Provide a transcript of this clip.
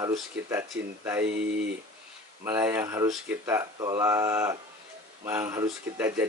Harus kita cintai, mana yang harus kita tolak, mana yang harus kita jadikan.